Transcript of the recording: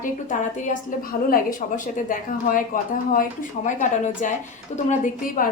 একটু তাড়াতাড়ি আসলে ভালো লাগে, সবার সাথে দেখা হয়, কথা হয়, একটু সময় কাটানো যায়। তো তোমরা দেখতেই পারো।